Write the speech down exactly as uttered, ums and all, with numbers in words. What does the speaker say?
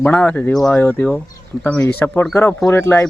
બનાવે છે જેવો આવ્યો તેવો. તમે સપોર્ટ કરો ફૂલ એટલે.